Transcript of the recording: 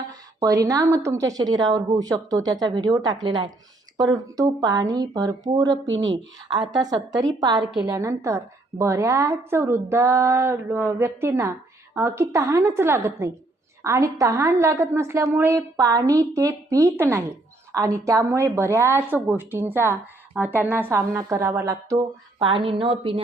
परिणाम तुमच्या शरीरावर होऊ शकतो, त्याचा व्हिडिओ टाकलेला आहे. परंतु पाणी भरपूर पिणे, आता 70 पार केल्यानंतर बऱ्याच वृद्ध व्यक्तींना की तहानच लागत नाही आणि तहान लागत नसल्यामुळे पाणी ते पित नाही आणि त्यामुळे बऱ्याच गोष्टींचा त्यांना सामना करावा लागतो पाणी न पिण्या.